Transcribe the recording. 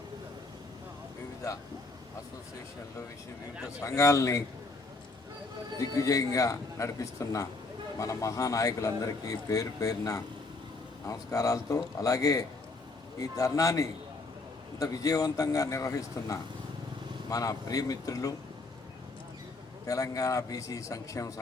వివిధ అసోసియేషన్లు, వివిధ సంఘాలని దిగ్విజయంగా నడిపిస్తున్న మన మహానాయకులందరికీ పేరు పేరున నమస్కారాలతో, అలాగే ఈ ధర్నాని ఇంత విజయవంతంగా నిర్వహిస్తున్న మన ప్రియమిత్రులు, తెలంగాణ బీసీ సంక్షేమ.